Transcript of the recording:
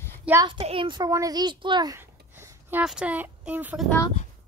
You have to aim for one of these, Blair. You have to aim for that.